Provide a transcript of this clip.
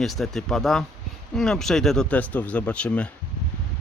Niestety pada. No, przejdę do testów, zobaczymy.